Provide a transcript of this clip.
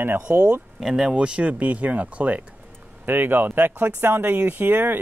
And then hold, and then we should be hearing a click. There you go. That click sound that you hear